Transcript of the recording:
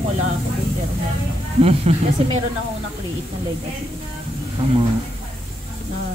Wala ako dun, pero meron ako. Kasi meron akong na-create na legacy. Tama. Na.